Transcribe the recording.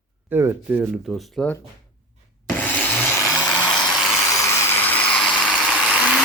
Evet değerli dostlar.